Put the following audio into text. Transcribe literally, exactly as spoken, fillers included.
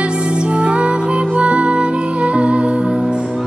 To everybody else.